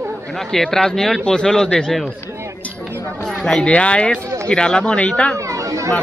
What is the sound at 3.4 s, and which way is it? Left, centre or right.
Speech, centre.